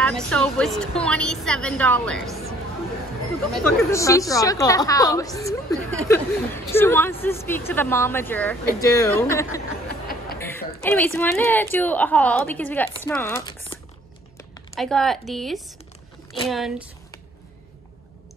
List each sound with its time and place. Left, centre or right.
0.0 s a woman's voice: centre
3.5 s a woman's voice: centre
9.8 s a sound: left
10.8 s a woman's voice: centre
14.8 s a woman's voice: centre